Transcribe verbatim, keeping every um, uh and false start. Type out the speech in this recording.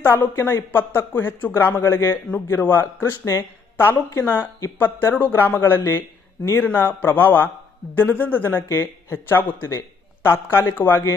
ತಾಲೂಕಿನ ಇಪ್ಪತ್ತಕ್ಕೂ ಹೆಚ್ಚು ಗ್ರಾಮಗಳಿಗೆ ನುಗ್ಗಿರುವ ಕೃಷ್ಣೆ ತಾಲೂಕಿನ ಇಪ್ಪತ್ತೆರಡು ಗ್ರಾಮಗಳಲ್ಲಿ ನೀರಿನ ಪ್ರಭಾವ ದಿನದಿಂದ ದಿನಕ್ಕೆ ಹೆಚ್ಚಾಗುತ್ತಿದೆ. ತಾತ್ಕಾಲಿಕವಾಗಿ.